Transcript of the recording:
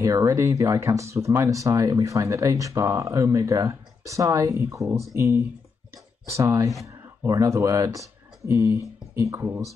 Here already, the I cancels with the minus I, and we find that h bar omega psi equals E psi, or in other words, E equals